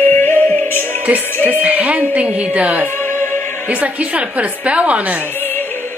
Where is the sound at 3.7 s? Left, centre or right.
Right.